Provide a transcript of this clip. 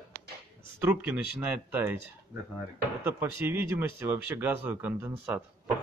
С трубки начинает таять. Да, фонарик. Это, по всей видимости, вообще газовый конденсат.